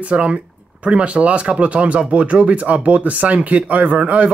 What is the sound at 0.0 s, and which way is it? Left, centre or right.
Speech, right.